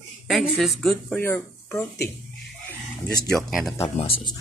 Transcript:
Eggs is good for your protein. I'm just joking, I don't have muscles.